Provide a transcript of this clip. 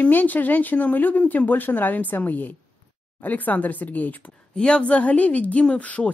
Чем меньше женщину мы любим, тем больше нравимся мы ей. Олександр Сергійович. Я взагалі від Діми в шоці.